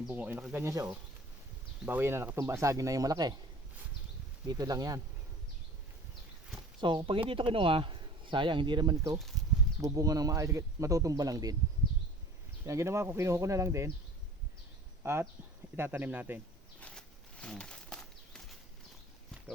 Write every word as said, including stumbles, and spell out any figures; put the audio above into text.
Bungo, ay nakaganyan siya oh. Bawi na nakatumba ang saging na yung malaki. Dito lang yan. So pag hindi ito kinuha, sayang, hindi naman ito bubunga ng maayos, matutumba lang din. Yan ginawa ko, kinuha ko na lang din at itatanim natin. Ayan.